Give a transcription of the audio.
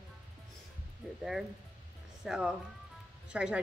Right there. So, should I try